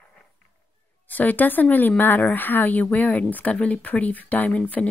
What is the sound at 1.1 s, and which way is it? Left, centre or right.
Speech, left.